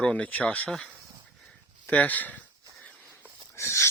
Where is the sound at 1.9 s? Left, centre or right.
Left.